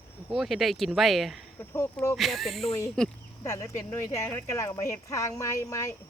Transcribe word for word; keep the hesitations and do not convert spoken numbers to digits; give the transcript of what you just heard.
โอ้เฮ็ดได้กินไวอะ กระโทกโลกเนี่ยเป็นหนุยแต่นั้นเป็นหนุยแท้กำลังเอามาเฮ็ดค้างไม้ไม้